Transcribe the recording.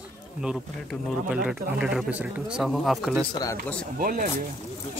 100 రూపాయలు రేటు, 100 రూపాయల rate, 100 rupees rate. Saaho half colour.